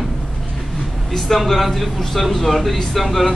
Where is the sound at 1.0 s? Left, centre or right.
Centre.